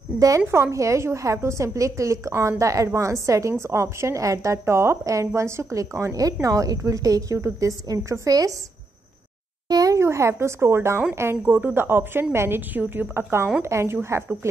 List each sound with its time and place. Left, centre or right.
0.5 s a woman's voice: right
9.7 s a sound: right
9.9 s a woman's voice: right